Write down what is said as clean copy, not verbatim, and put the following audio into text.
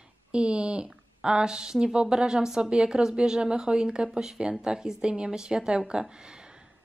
I aż nie wyobrażam sobie, jak rozbierzemy choinkę po świętach i zdejmiemy światełka.